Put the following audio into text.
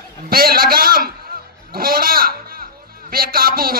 बेलगाम घोड़ा बेकाबू।